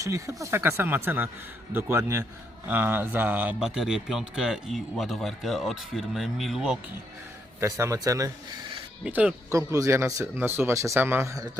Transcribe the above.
Czyli chyba taka sama cena dokładnie za baterię piątkę i ładowarkę od firmy Milwaukee. Te same ceny. Mi to konkluzja nasuwa się sama.